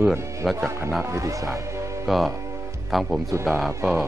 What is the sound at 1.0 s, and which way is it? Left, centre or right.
Speech, right.